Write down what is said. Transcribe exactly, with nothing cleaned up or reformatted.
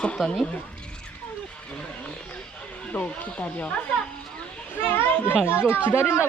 무섭다니? 너 기다려. 야, 이거 기다린다고.